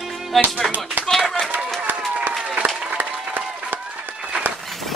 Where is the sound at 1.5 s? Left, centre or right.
Right.